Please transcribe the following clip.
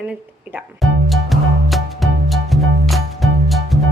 ഇടാം.